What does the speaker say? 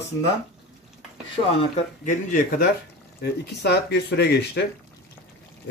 Şu ana gelinceye kadar 2 saat bir süre geçti.